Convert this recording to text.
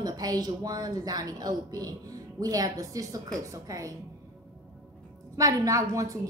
The Page of Wands is out in the open. We have the Six of Cups, okay? Somebody do not want to.